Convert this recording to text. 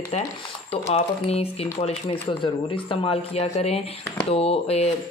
है। तो आप अपनी स्किन पॉलिश में इसको ज़रूर इस्तेमाल किया करें। तो।